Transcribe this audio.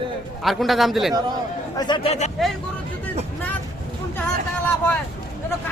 আর কোনটা দাম দিলেন? এই গরু যদি না 50,000 টাকা লাভ হয়।